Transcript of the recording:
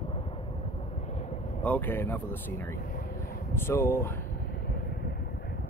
Okay, enough of the scenery. So,